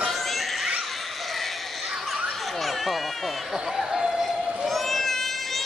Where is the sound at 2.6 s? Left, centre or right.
Centre.